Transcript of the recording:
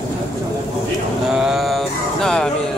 No, I mean.